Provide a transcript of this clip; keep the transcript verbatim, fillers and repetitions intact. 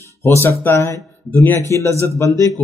हो सकता है दुनिया की लज्जत बंदे को।